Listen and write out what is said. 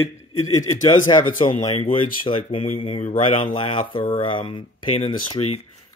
It does have its own language. Like when we write on lath or paint in the street,